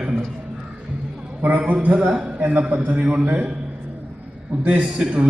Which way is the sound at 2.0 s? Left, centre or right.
Centre.